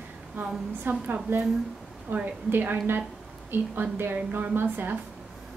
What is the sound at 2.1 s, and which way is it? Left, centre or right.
A woman's voice, right.